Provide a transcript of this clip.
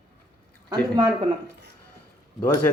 అందుకు మానుకున్నాం. దోశ.